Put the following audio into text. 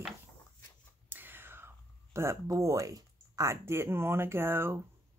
But boy, I didn't want to go.